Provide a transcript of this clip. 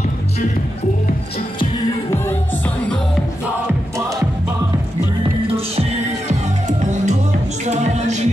Чи почуттів нова фарба, ми дощі.